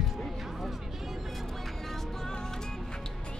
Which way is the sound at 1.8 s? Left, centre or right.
Centre.